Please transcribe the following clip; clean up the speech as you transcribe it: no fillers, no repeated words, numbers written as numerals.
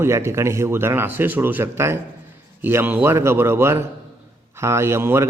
या ठिकाणी हे उदाहरण असे सोडवू शकताय. यम वर्ग बरोबर हा यम वर्ग.